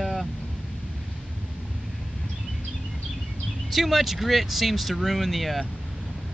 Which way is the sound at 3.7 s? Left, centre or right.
Centre.